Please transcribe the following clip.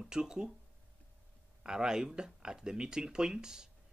Mutuku arrived at the meeting point.